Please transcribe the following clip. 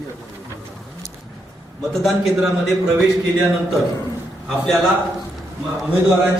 मतदान केंद्रामध्ये प्रवेश केल्यानंतर आपल्याला उमेदवारांच्या.